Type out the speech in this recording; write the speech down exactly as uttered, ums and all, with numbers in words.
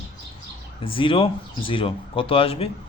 Zero zero কত আসবে?